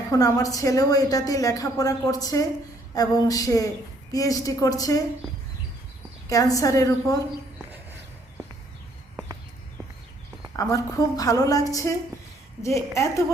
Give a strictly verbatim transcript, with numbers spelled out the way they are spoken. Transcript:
এখন আমার ছেলেও এটাতেই লেখাপড়া করছে এবং সে পিএইচডি করছে ক্যান্সারের উপর। আমার খুব ভালো লাগছে যে এত।